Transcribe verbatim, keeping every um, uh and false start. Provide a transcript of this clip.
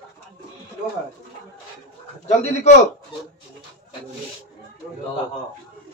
जल्दी लिखो।